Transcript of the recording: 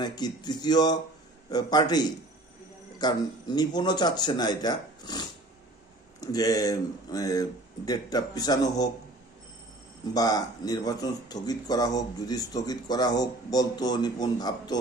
কি তৃতীয় পার্টি, কারণ নিপুণও চাচ্ছে না এটা যে ডেটটা পিছানো হোক বা নির্বাচন স্থগিত করা হোক। যদি স্থগিত করা হোক বলতো নিপুণ, ভাবতো।